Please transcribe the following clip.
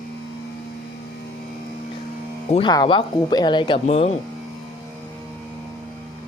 กูถามว่ากูเป็นอะไรกับมึง